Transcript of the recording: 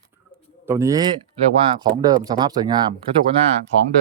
ตัวนี้เรียกว่าของเดิมสภาพสวยงามกระจกหน้าของเดิม